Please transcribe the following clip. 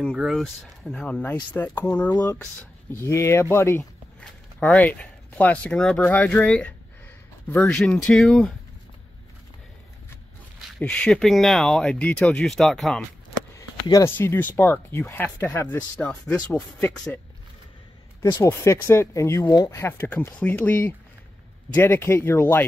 Gross and how nice that corner looks. Yeah, buddy. All right, plastic and rubber hydrate version 2 is shipping now at detailjuice.com. If you got a Sea-Doo Spark, you have to have this stuff. This will fix it. This will fix it, and you won't have to completely dedicate your life.